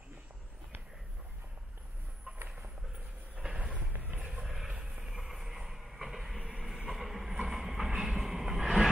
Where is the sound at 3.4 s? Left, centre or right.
Centre.